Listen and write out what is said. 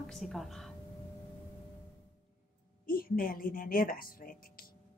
Kaksi kalaa. Ihmeellinen eväsretki.